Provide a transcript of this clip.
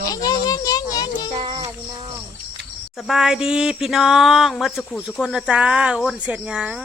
จ้าพี่น้อง สบายดีพี่น้องเมื่อสุขุสุคนนะจ้าอ้นเสียดหยัง